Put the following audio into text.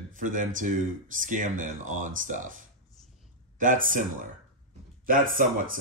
For them to scam them on stuff. That's similar. That's somewhat similar.